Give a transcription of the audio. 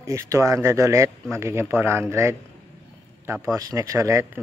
Is 200 ulit, magiging 400. Tapos next ulit,